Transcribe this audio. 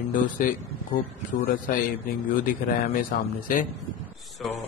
Window से खूबसूरत सा इवनिंग व्यू दिख रहा है हमें सामने से।